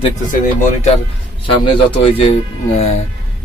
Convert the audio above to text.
দেখতেছেন এই মনিটর সামনে যত ওই যে।